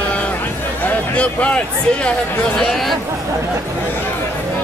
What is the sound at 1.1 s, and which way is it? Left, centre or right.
Speech, centre.